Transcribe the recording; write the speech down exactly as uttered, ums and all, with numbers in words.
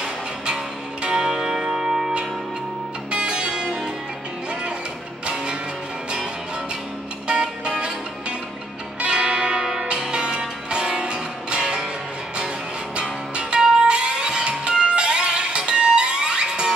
(no speech)